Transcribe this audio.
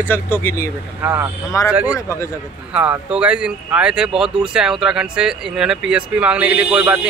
जगतों के लिए बेटा। हाँ, हमारा कौन है भगत जगत? हाँ, तो गाइज आए थे, बहुत दूर से आए उत्तराखंड से, इन्होंने PSP मांगने के लिए, कोई बात नहीं।